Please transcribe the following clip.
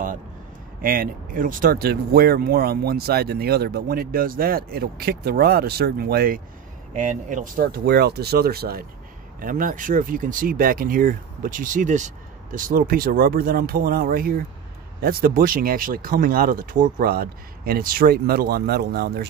And it'll start to wear more on one side than the other. But when it does that, it'll kick the rod a certain way, and it'll start to wear out this other side. And I'm not sure if you can see back in here, but you see this little piece of rubber that I'm pulling out right here? That's the bushing actually coming out of the torque rod, and it's straight metal on metal now, and there's